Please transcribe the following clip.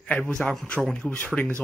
Ed was out of control and he was hurting his